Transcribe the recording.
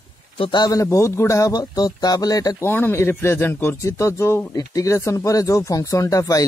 ତ ତା ବେଲେ ବହୁତ ଗୁଡା ହବ। ତ ତା ବେଲେ ଏଟା କଣ ରିପ୍ରେଜେଣ୍ଟ କରୁଛି? ତ ଯୋଉ ଇଣ୍ଟିଗ୍ରେସନ ପରେ ଯୋଉ ଫଙ୍କସନଟା ପାଇଲେ।